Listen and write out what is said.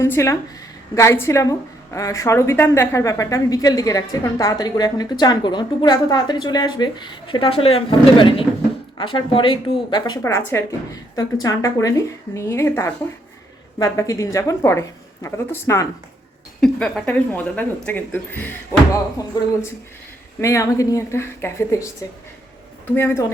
শুনছিলাম, গাইছিলামও। স্বরবিতান দেখার ব্যাপারটা আমি বিকেল দিকে রাখছি, কারণ তাড়াতাড়ি করে এখন একটু চান করবো। টুকুর এত তাড়াতাড়ি চলে আসবে সেটা আসলে আমি ভাবতে পারিনি। আসার পরে একটু ব্যাপার স্যাপার আছে আর কি, তো একটু চানটা করে নিই, নিয়ে তারপর বাদ বাকি দিন যাপন পরে, আপাতত স্নান। ব্যাপারটা বেশ মজাদার হচ্ছে কিন্তু। ওর বাবা ফোন করে বলছি, মেয়ে আমাকে নিয়ে একটা ক্যাফেতে এসছে, তুমি আমি তো অনেক।